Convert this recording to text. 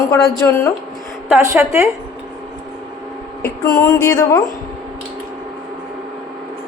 করার জন্য। তার সাথে একটু নুন দিয়ে দেবো।